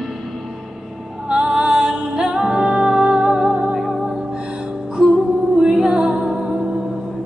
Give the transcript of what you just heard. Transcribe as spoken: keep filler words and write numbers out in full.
Anakku yang.